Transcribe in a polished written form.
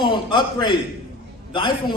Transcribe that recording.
Upgrade. The iPhone.